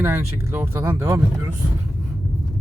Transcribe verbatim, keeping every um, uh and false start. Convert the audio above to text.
Yine aynı şekilde ortadan devam ediyoruz.